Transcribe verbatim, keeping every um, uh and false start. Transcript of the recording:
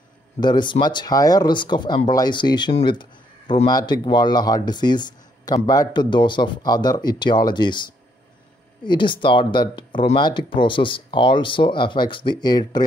There is much higher risk of embolization with rheumatic valvular heart disease compared to those of other etiologies. It is thought that rheumatic process also affects the atrial.